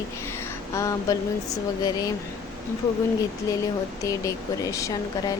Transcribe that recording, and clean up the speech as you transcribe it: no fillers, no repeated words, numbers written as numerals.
Balloons वगैरे फुगून घेतलेले होते डेकोरेशन करायला.